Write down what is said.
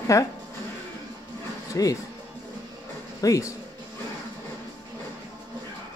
Okay. Jeez. Please.